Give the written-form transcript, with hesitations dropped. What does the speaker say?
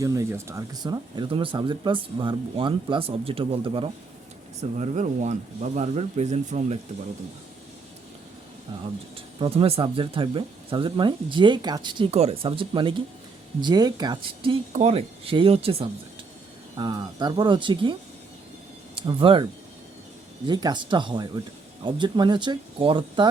জন্যই জাস্ট, আর কিছু না। এটা তোমরা subject plus verb one plus অবজেক্টও বলতে পারো। সো ভার্বের ওয়ান বা ভার্বের প্রেজেন্ট ফর্ম লিখতে পারো তোমরা। অবজেক্ট, প্রথমে সাবজেক্ট থাকবে। সাবজেক্ট মানে যে কাজটি করে। সাবজেক্ট মানে কি? যে কাজটি করে সেই হচ্ছে সাবজেক্ট। তারপরে হচ্ছে কি? ভার্ব, যে কাজটা হয় ওইটা। অবজেক্ট মানে হচ্ছে কর্তা।